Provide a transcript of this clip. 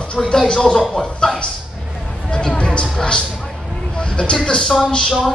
3 days, I was off my face. Have you been to Glastonbury? Did the sun shine?